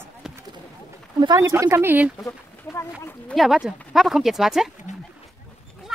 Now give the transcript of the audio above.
Und wir fahren jetzt mit dem Kamel. Ja, warte. Papa kommt jetzt, warte.